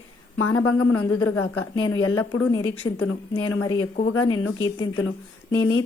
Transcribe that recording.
మానభంగము నొందుదురుగాక. నేను ఎల్లప్పుడూ నిరీక్షింతును, నేను మరి ఎక్కువగా నిన్ను కీర్తింతును. నీ నీతి.